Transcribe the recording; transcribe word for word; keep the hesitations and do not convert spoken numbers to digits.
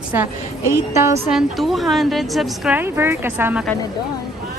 Sa eight thousand two hundred subscriber, kasama ka na doon.